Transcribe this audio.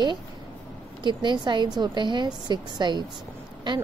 कितने साइड्स होते हैं? 6 sides. And